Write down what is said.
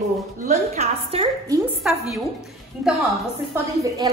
Lancaster InstaView. Então, ó, vocês podem ver, é